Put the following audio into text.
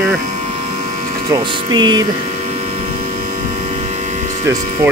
Control speed. It's just 40.